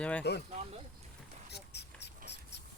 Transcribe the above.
ช่ไหม นอนเลย